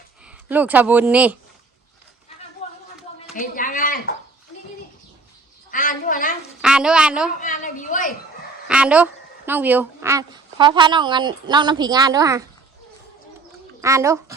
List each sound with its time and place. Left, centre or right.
0.3 s speech: centre
2.6 s a sound: centre
3.3 s speech: left
5.7 s speech: left
6.6 s speech: centre
7.3 s speech: centre
8.6 s a woman's voice: centre
13.8 s a woman's voice: centre